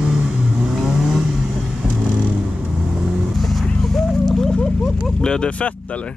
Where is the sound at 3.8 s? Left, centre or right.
Centre.